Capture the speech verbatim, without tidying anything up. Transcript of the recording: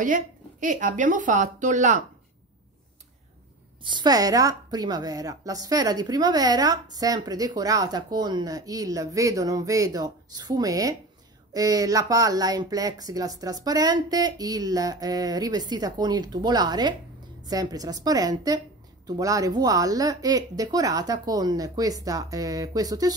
E abbiamo fatto la sfera primavera. La sfera di primavera, sempre decorata con il vedo non vedo sfumé, eh, la palla è in plexiglass trasparente, il, eh, rivestita con il tubolare, sempre trasparente, tubolare voile, e decorata con questa, eh, questo tessuto.